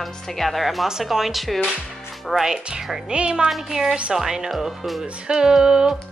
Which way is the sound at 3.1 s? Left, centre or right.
Right.